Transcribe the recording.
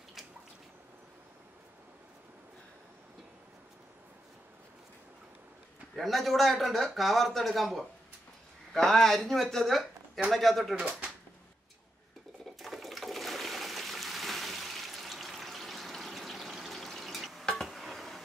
എണ്ണ ചൂടായിട്ടുണ്ട്. കാ വറുത്തെടുക്കാൻ പോവാം. കാ അരിഞ്ഞു വെച്ചത് എണ്ണയ്ക്കകത്തോട്ട് ഇടുക.